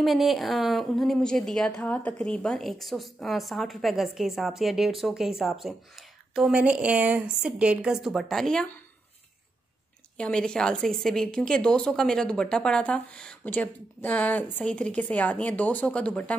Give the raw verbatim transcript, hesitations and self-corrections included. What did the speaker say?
मैंने आ, उन्होंने मुझे दिया था तकरीबन एक सौ साठ रुपये गज़ के हिसाब से या डेढ़ सौ के हिसाब से। तो मैंने सिर्फ डेढ़ गज़ दुपट्टा लिया, या मेरे ख़्याल से इससे भी, क्योंकि दो सौ का मेरा दुपट्टा पड़ा था, मुझे अब सही तरीके से याद नहीं है, दो सौ का दुपट्टा।